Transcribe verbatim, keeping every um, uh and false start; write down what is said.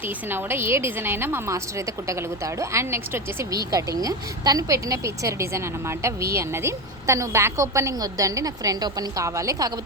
తీసినా కూడా ఏ డిజైన్ అయినా మా మాస్టర్ అయితే కుట్టగలుగుతాడు. అండ్ నెక్స్ట్ వచ్చేసి we cutting. తను పెట్టిన పిక్చర్ డిజైన్ అనమాట వి అన్నది. తను బ్యాక్ ఓపెనింగ్ వద్దండి, నాకు ఫ్రంట్ ఓపెనింగ్ కావాలి. కాకపోతే.